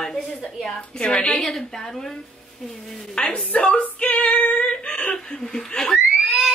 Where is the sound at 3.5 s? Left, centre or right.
Left.